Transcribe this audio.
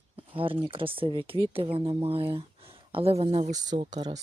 Гарні красиві квіти вона має, але вона висока.